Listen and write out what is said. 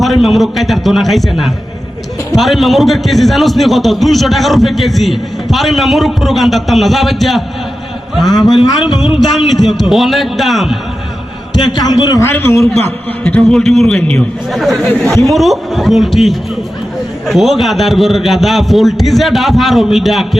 Fermi মুরগ খাইতার তো না, খাইছে না। ফার্মি মুরগের কেজি জানোস নি কত? 200 টাকার উপরে কেজি। ফার্মি মুরগ টুরুগ আনতাম না, যা বাচ্চা। হ্যাঁ ভাই, আর মুরগ দাম নিতে হতো। অনেক দাম। তে কাম করে ভাই, মুরগ বাপ একটা পোল্ট্রি মুরগ আনিও। কি মুরগ? পোল্ট্রি। ও গাদার ঘরের গাদা, পোল্ট্রি যে ডা ফারমিডা।